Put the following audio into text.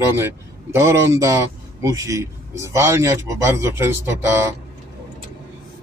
Strony do ronda musi zwalniać, bo bardzo często ta